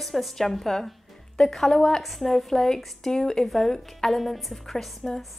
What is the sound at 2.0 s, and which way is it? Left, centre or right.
A woman's voice, centre.